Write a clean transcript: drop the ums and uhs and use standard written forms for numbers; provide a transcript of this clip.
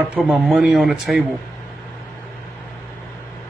I put my money on the table.